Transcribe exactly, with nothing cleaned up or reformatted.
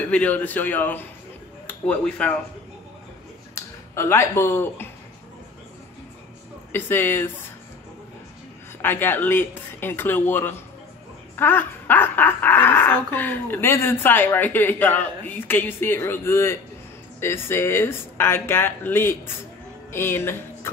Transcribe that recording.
Video to show y'all what we found. A light bulb. It says, I got lit in Clearwater. That is so cool. This is tight right here, y'all. Yeah. You, can you see it real good? It says, I got lit in